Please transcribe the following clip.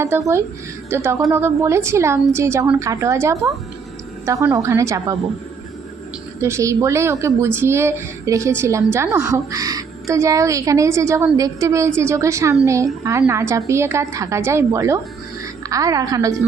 তো কই? তো তখন ওকে বলেছিলাম যে যখন কাটোয়া যাব তখন ওখানে চাপাবো। তো সেই বলেই ওকে বুঝিয়ে রেখেছিলাম জানো। তো যাই হোক, এখানে এসে যখন দেখতে পেয়েছি চোখের সামনে, আর না চাপিয়ে কার থাকা যায় বলো, আর রাখানো।